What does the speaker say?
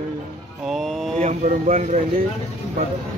Oh. Yang perempuan Randy.